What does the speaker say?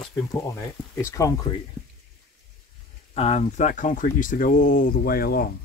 What's been put on it is concrete, and that concrete used to go all the way along.